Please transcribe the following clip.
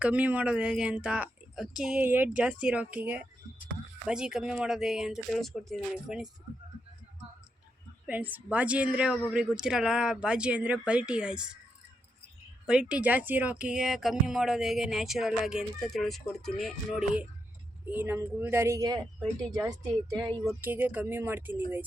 ಕಮ್ಮಿ ಮಾಡೋದು ಹೇಗೆ ಅಂತ, ಅಕ್ಕಿಗೆ ಏಟ್ ಜಾಸ್ತಿ ಇರೋ ಅಕ್ಕಿಗೆ ಬಾಜಿ ಕಮ್ಮಿ ಮಾಡೋದು ಹೇಗೆ ಅಂತ ತಿಳಿಸ್ಕೊಡ್ತೀನಿ ನೋಡಿ ಫ್ರೆಂಡ್ಸ್. ಫ್ರೆಂಡ್ಸ್, ಬಾಜಿ ಅಂದರೆ ಒಬ್ಬೊಬ್ರಿಗೆ ಗೊತ್ತಿರಲ್ಲ. ಬಾಜಿ ಅಂದರೆ ಪಲ್ಟಿ ಗೈಸ್. ಪಲ್ಟಿ ಜಾಸ್ತಿ ಇರೋ ಅಕ್ಕಿಗೆ ಕಮ್ಮಿ ಮಾಡೋದು ಹೇಗೆ ನ್ಯಾಚುರಲ್ ಆಗಿ ಅಂತ ತಿಳಿಸ್ಕೊಡ್ತೀನಿ ನೋಡಿ. ಈ ನಮ್ಮ ಗುಲ್ದಾರಿಗೆ ಪಲ್ಟಿ ಜಾಸ್ತಿ ಐತೆ, ಈ ಅಕ್ಕಿಗೆ ಕಮ್ಮಿ ಮಾಡ್ತೀನಿ ಗೈಸ್.